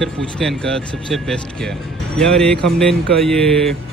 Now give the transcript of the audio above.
फिर पूछते हैं इनका सबसे बेस्ट क्या है। यार एक हमने इनका ये।